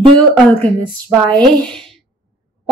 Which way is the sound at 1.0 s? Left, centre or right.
Centre.